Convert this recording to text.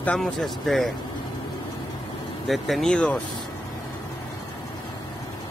Estamos detenidos.